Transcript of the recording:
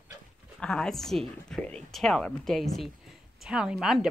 I see you pretty. Tell him, Daisy. Tell him I'm the